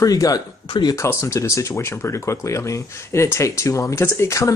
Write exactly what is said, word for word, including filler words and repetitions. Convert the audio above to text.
Pretty got pretty accustomed to the situation pretty quickly. I mean, it didn't take too long because it kind of